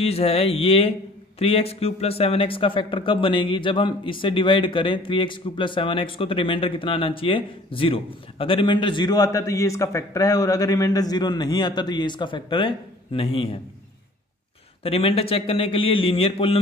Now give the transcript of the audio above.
चीज है ये 3x³ plus 7x का फैक्टर कब बनेगी, जब हम इससे डिवाइड करें 3x³ plus 7x को, तो रिमाइंडर कितना आना चाहिए, 0। अगर रिमाइंडर 0 आता है तो ये इसका फैक्टर है, और अगर रिमाइंडर 0 नहीं आता तो ये इसका फैक्टर नहीं है। तो रिमाइंडर चेक करने के लिए लीनियर।